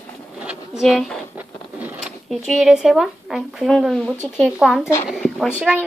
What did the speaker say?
이제 일주일에 3번? 아니, 그 정도는 못 지키겠고, 아무튼 시간이.